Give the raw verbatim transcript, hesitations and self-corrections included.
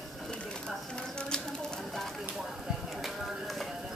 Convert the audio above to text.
Pleasing customers really simple, and that's the important thing here.